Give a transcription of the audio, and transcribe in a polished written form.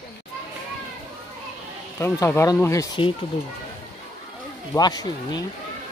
Estamos agora no recinto do Guaxinim.